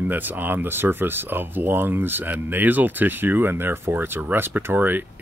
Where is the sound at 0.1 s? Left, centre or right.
Centre.